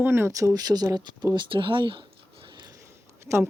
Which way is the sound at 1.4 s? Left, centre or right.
Right.